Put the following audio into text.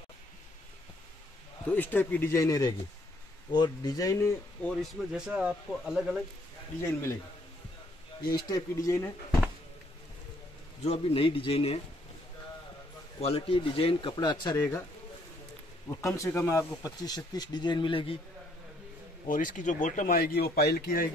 तो इस टाइप की डिजाइनें रहेगी और डिजाइनें और इसमें जैसा आपको अलग अलग डिजाइन मिलेगी। ये इस टाइप की डिजाइन है जो अभी नई डिजाइन है। क्वालिटी डिजाइन कपड़ा अच्छा रहेगा और कम से कम आपको 25 से 30 डिजाइन मिलेगी। और इसकी जो बॉटम आएगी वो पाइल की आएगी।